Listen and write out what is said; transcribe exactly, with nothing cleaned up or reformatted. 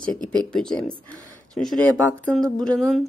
İpek böceğimiz. Şimdi şuraya baktığımda buranın